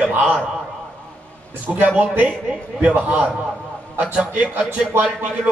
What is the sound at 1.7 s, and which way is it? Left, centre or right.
A man's voice, right.